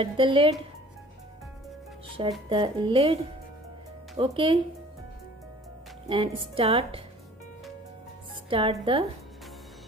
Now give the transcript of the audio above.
Shut the lid, shut the lid, okay, and start the.